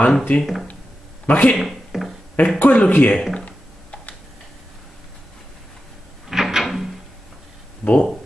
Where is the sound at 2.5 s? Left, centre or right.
Left.